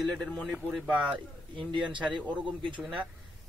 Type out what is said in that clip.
সিলেটের মণিপুরি বা ইন্ডিয়ান শাড়ি ওরকম কিছুই না।